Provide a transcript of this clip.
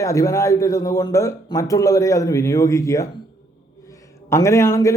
അധിപനായിട്ടിരുന്നു കൊണ്ട് മറ്റുള്ളവരെ അതിന് വിനിയോഗിക്കുക. അങ്ങനെയാണെങ്കിൽ.